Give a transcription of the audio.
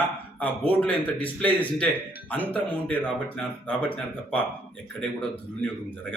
ఆ బోర్డులో ఎంత డిస్ప్లే చేసింటే అంత అమౌంటే రాబట్టినారు తప్ప ఎక్కడే కూడా దుర్వినియోగం జరగలేదు.